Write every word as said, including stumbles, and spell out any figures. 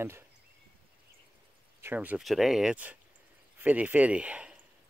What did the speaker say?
And in terms of today, it's fifty fifty.